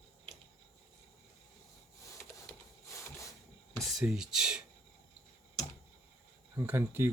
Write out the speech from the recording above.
sh 한 칸.